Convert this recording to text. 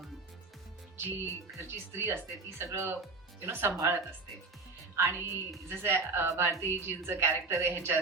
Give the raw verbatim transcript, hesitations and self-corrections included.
जी घरची स्त्री असते ती सगळं you know सांभाळत असते आणि जसं अ, भारतीजींचं कॅरेक्टर आहे ह्याच्यात.